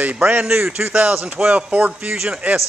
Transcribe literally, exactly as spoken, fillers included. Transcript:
A brand new two thousand twelve Ford Fusion S.